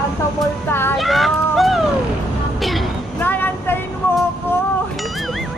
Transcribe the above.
Nasa mall tayo! Nay, antayin mo ako!